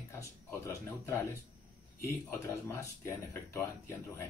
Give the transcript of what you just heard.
Otras neutrales y otras más tienen efecto antiandrogénico.